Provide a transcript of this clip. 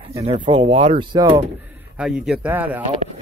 And they're full of water. So how you get that out?